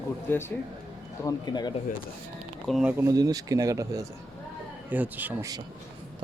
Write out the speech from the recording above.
ঘুরতে আসি তখন কেনাকাটা হয়ে যায়, কোনো না কোনো জিনিস কেনাকাটা হয়ে যায়, এ হচ্ছে সমস্যা।